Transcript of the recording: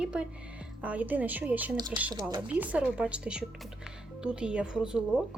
Єдине, що я ще не пришивала бісер, ви бачите, що тут є фрузелок.